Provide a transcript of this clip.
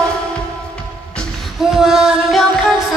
완벽한.